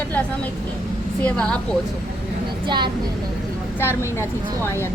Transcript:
કેટલા સમયથી સેવા આપો છો? 4 મહિનાથી. 4 મહિનાથી છો અહીંયા.